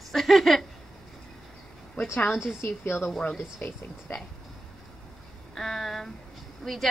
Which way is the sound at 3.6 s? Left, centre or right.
Left.